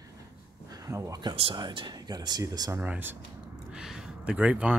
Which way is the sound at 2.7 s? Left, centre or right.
Right.